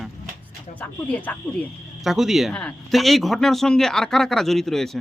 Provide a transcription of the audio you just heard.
চাকু দিয়ে, চাকু দিয়ে। চাকু দিয়ে? হ্যাঁ। তো এই ঘটনার সঙ্গে আর কারা কারা জড়িত রয়েছে?